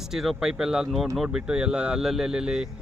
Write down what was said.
ಇರೋ ಪೈಪ್ ಎಲ್ಲ ನೋಡಿಬಿಟ್ಟು ಎಲ್ಲ ಅಲ್ಲಲ್ಲಿ ಅಲ್ಲಲ್ಲಿ.